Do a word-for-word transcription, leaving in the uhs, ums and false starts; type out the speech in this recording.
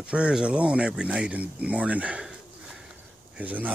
Prayers alone every night and morning is enough.